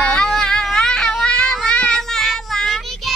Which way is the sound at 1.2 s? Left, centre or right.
Centre.